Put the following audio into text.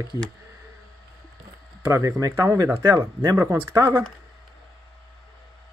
Aqui para ver como é que tá. Vamos ver da tela. Lembra quantos que tava?